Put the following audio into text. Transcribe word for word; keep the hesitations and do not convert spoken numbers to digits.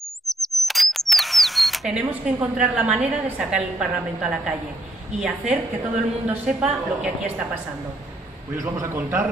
Tenemos que encontrar la manera de sacar el Parlamento a la calle y hacer que todo el mundo sepa lo que aquí está pasando. Hoy os vamos a contar.